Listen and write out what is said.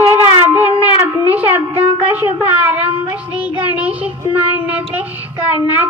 राधे। मैं अपने शब्दों का शुभारंभ श्री गणेश स्मरण से करना।